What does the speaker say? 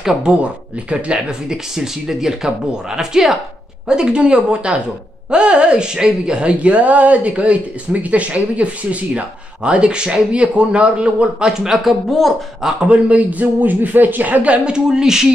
كبور اللي كانت لعبه في ديك السلسلة ديال كبور، عرفتيها؟ هذيك دنيا بوطازوت. الشعيبيه هيا هذيك، هاي سميتها الشعيبيه في السلسلة. هذيك الشعيبيه كون النهار الأول بقات مع كبور قبل ما يتزوج بفاتحة كاع ما تولي شي.